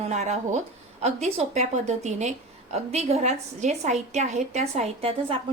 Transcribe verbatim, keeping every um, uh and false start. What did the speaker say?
बनवणार आहोत. अगदी सोप्या पद्धतीने, अगदी घरात जे साहित्य आहे त्या साहित्यातच आपण.